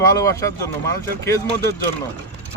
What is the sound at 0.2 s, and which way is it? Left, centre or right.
Speech, centre.